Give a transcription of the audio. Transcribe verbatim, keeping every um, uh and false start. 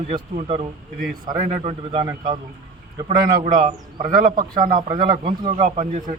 చేస్తూ ఉంటారు. ఇది సరైనటువంటి విధానం కాదు. ఎప్పుడైనా కూడా ప్రజల పక్షాన, ప్రజల గొంతుకగా పనిచేసే.